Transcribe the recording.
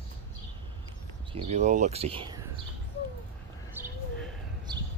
Give you a little look-see.